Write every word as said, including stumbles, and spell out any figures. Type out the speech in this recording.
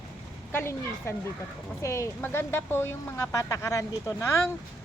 Kalinisan dito po. Kasi maganda po yung mga patakaran dito ng